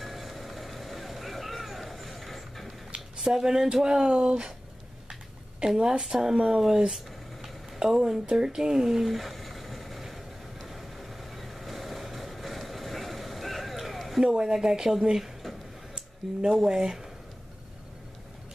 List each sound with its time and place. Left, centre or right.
0.0 s vehicle: centre
3.2 s speech: centre
5.6 s a woman's voice: right
5.9 s speech: centre
7.4 s a sound: centre
10.7 s vehicle: centre
14.2 s speech: centre
15.9 s a sound: right
16.6 s speech: centre